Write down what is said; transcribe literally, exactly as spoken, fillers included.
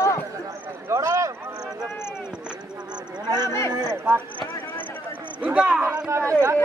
Durga.